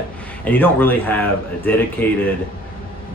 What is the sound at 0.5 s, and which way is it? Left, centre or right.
Speech, centre.